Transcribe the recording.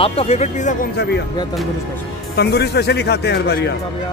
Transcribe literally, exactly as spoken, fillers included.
आपका favourite pizza कौन सा भैया? भैया तंदूरी स्पेशल। तंदूरी स्पेशल ही खाते हैं हर बार आप?